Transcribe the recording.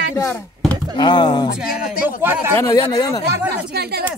Ah. Diana, Diana, Diana.